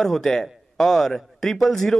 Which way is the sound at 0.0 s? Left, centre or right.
Centre.